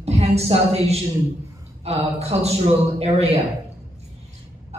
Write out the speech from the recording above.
Pan-South Asian cultural area.